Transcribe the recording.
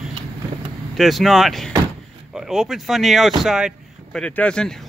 Does not, it opens from the outside, but it doesn't